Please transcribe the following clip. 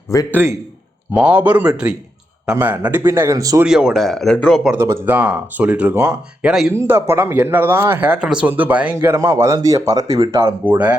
வெற்றி, மாபெரும் வெற்றி. நம்ம நடிப்பிநாயகன் சூர்யாவோட ரெட்ரோ படத்தை பற்றி தான் சொல்லிட்டு இருக்கோம். ஏன்னா இந்த படம் என்னதான் ஹேட்டர்ஸ் வந்து பயங்கரமாக வதந்தியை பரப்பி விட்டாலும் கூட